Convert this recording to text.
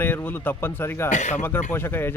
ఎరువులు తప్పనిసరిగా సమగ్ర పోషక.